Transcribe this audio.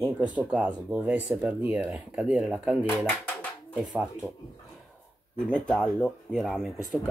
In questo caso dovesse, per dire, cadere la candela, è fatto di metallo, di rame in questo caso.